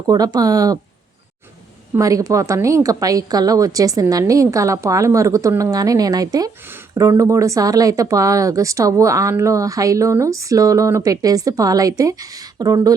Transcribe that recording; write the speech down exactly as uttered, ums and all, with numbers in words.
కూడా మరిగిపోతున్నాయి. ఇంకా పైకి కల్లా వచ్చేసిందండి. ఇంకా అలా పాలు మరుగుతుండగానే నేనైతే రెండు మూడు సార్లు అయితే పా స్టవ్ ఆన్లో, హైలోను స్లోలోను పెట్టేసి పాలైతే రెండు.